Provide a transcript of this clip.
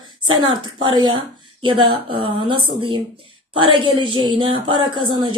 Sen artık paraya ya da nasıl diyeyim, para geleceğine, para kazanacağına.